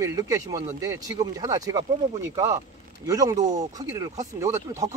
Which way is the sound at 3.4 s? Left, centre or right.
Right.